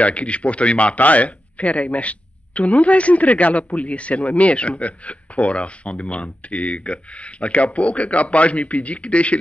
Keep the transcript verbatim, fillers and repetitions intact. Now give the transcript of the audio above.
Aqui disposto a me matar, é? Peraí, mas tu não vais entregá-lo à polícia, não é mesmo? Coração de manteiga. Daqui a pouco é capaz de me pedir que deixe ele.